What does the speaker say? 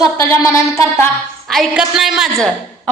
स्वतःच्या मनानं करता, ऐकत नाही माझं.